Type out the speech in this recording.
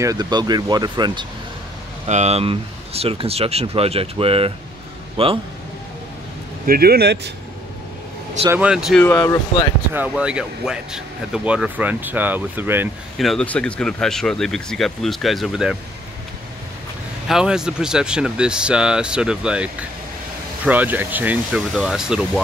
Here at the Belgrade waterfront sort of construction project where, well, they're doing it. So I wanted to reflect while I get wet at the waterfront with the rain. You know, it looks like it's going to pass shortly because you got blue skies over there. How has the perception of this sort of like project changed over the last little while?